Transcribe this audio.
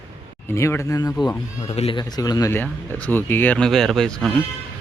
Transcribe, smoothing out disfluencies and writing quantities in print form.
ഇനി ഇവിടെ നിന്ന് പോവാം. ഇവിടെ വലിയ കാഴ്ചകളൊന്നുമില്ല. സൂക്കി കയറണ വേറെ പൈസ വേണം.